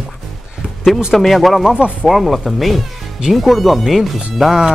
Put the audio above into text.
Temos também agora a nova fórmula também de encordoamentos da